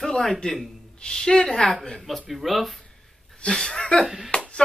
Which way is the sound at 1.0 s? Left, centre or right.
Centre.